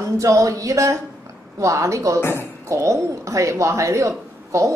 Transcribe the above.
陳佐洱咧話呢個講係話係呢個港。